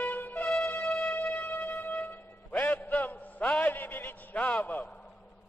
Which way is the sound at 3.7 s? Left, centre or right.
Left.